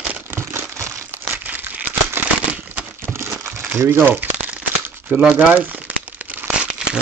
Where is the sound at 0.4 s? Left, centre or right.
Right.